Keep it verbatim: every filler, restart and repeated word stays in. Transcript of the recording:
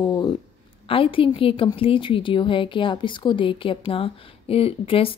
I think ये complete video है कि आप इसको देख के अपना ड्रेस।